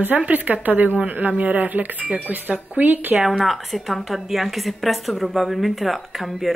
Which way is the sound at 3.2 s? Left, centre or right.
Centre.